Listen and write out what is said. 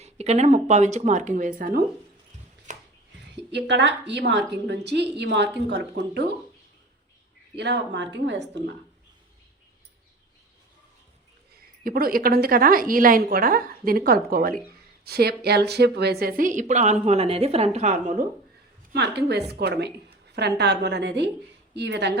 ఇక్కడ నేను 30 ఇంచుకు మార్కింగ్ వేశాను. ఇక్కడ ఈ మార్కింగ్ నుంచి ఈ మార్కింగ్ కలుపుకుంటూ ఇలా ఒక మార్కింగ్ వేస్తున్నా. ఇప్పుడు ఇక్కడ ఉంది కదా ఈ లైన్ కూడా దీనికి కలుపుకోవాలి. Shape L shape వేసేసి ఇప్పుడు ఆర్మ్ హోల్ అనేది front arm hole marking వేసుకోవడమే. Front arm hole అనేది ఈ విధంగా.